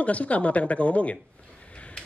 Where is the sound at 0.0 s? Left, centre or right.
Left.